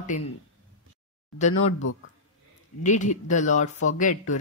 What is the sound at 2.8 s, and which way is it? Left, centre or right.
Speech, centre.